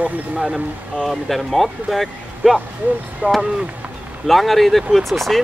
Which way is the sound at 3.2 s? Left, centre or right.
Right.